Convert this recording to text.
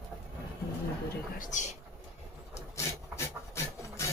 Гүрийг харж.